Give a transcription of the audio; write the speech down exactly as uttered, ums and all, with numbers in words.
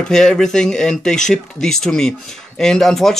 Repair everything, and they shipped these to me. And unfortunately,